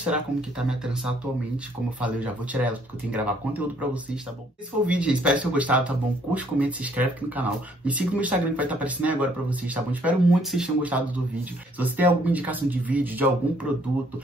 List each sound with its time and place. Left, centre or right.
0.0 s speech: centre